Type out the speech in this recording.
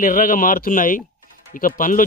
ఎర్రగా మారుతున్నాయి. ఇక పండ్లు.